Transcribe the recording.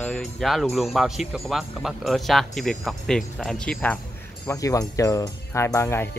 Giá luôn luôn bao ship cho các bác. Các bác ở xa chỉ việc cọc tiền là em ship hàng. Các bác chỉ cần chờ 2-3 ngày.